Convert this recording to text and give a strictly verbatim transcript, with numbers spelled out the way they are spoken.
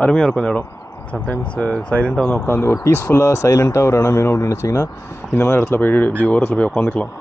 அருமையாக இருக்கும் இந்த இடம். சம்டைம்ஸ் சைலண்ட்டாக வந்து உட்காந்து ஒரு பீஸ்ஃபுல்லாக சைலண்ட்டாக ஒரு இடம் வேணும் அப்படின்னு நினச்சிங்கன்னா இந்த மாதிரி இடத்துல போய் இப்படி ஓரத்தில் போய் உட்காந்துக்கலாம்.